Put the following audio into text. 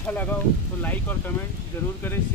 अच्छा लगा हो तो लाइक और कमेंट ज़रूर करें।